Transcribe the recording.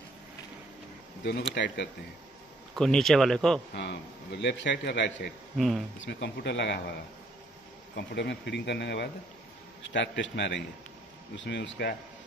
दोनों को टाइट करते हैं। को नीचे वाले को? हाँ, लेफ्ट साइड या राइट साइड। इसमें कंप्यूटर लगा हुआ है। कंप्यूटर में फीडिंग करने के बाद स्टार्ट टेस्ट मारेंगे, उसमें उसका।